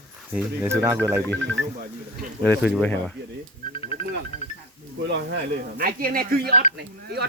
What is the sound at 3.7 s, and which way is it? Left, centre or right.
Music, left.